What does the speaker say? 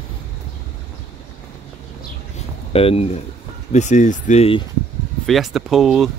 And this is the Fiesta pool.